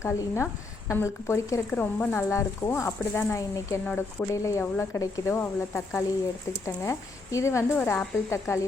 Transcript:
தக்காளினா நம்மளுக்கு பொரிக்கிறதுக்கு ரொம்ப நல்லாயிருக்கும். அப்படி தான் நான் இன்றைக்கி என்னோடய கூடையில் எவ்வளோ கிடைக்குதோ அவ்வளோ தக்காளி எடுத்துக்கிட்டேங்க. இது வந்து ஒரு ஆப்பிள் தக்காளி.